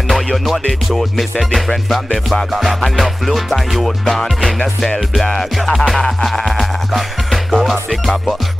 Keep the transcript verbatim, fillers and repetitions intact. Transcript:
Know you know the truth, me say different from the fact. And no flute and youth gone in a cell block. Bossy copper.